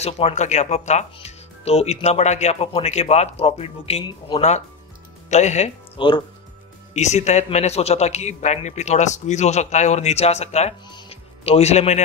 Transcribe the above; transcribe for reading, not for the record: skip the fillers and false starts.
Point का gap up था। तो इतना बड़ा गैप अप होने के बाद प्रॉफिट बुकिंग होना तय है और इसी तहत मैंने सोचा था कि बैंक निफ्टी थोड़ा स्क्वीज हो सकता है और नीचे आ सकता है, तो इसलिए मैंने।